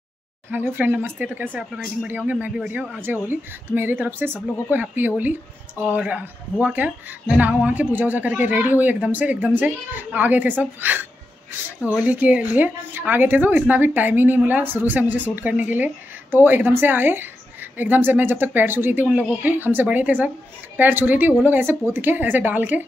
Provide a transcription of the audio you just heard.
Hello friend, नमस्ते। तो कैसे आप लोग? I think बढ़िया होंगे, मैं भी बढ़िया हूँ। आज है होली, तो मेरी तरफ से सब लोगों को हैप्पी होली। और हुआ क्या, मैं नहा वहाँ के पूजा वूजा करके रेडी हुई, एकदम से आ गए थे सब होली के लिए आ गए थे। तो इतना भी टाइम ही नहीं मिला शुरू से मुझे शूट करने के लिए, तो एकदम से आए, एकदम से मैं जब तक पैर छू रही थी उन लोगों की, हमसे बड़े थे सब, पैर छू रही थी, वो लोग ऐसे पोत के ऐसे डाल के।